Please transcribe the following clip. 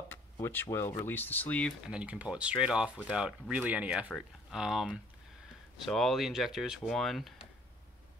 Which will release the sleeve, and then you can pull it straight off without really any effort. So all the injectors, 1,